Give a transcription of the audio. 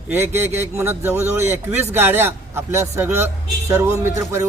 एक एक एक म्हणत जवळजवळ 21 गाड्या आपल्या सर्व मित्र परिवार.